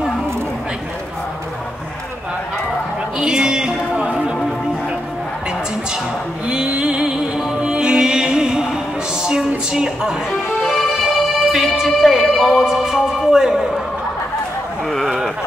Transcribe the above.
伊认真唱，一生之爱，比这块乌一口过。